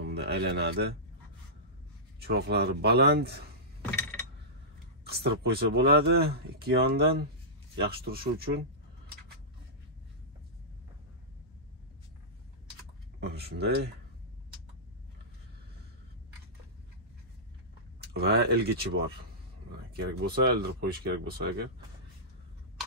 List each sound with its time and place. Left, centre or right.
0.0 s speech: right
2.1 s speech: right
5.0 s speech: right
13.2 s speech: right
18.0 s speech: right
19.9 s speech: right